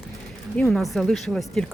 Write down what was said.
І у нас залишилось тільки.